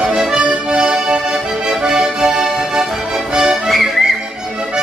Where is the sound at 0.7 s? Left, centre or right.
Right.